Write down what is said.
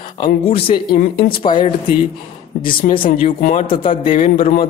अंगूर से इंस्पायर्ड थी, जिसमें संजीव कुमार तथा देवेन वर्मा।